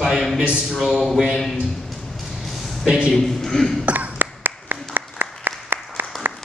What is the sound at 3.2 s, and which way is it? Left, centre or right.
Speech, centre.